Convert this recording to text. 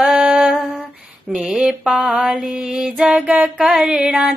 नेपाली जग करुणा।